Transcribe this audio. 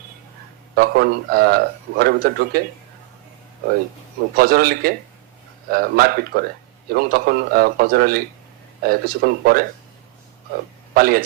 তখন ঘরের ভিতর ঢুকে ওই ফজর আলীকে মারপিট করে এবং তখন ফজর আলী কিছুক্ষণ পরে পালিয়ে যায়।